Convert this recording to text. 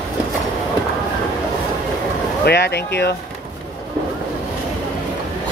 Kuya, thank you.